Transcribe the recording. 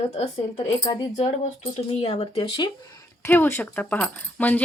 असेल तर एखादी जड वस्तू तुम्ही यावरती अशी ठेवू शकता. पहा, म्हणजे.